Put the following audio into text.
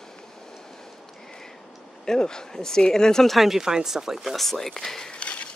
Oh, and see, and then sometimes you find stuff like this, like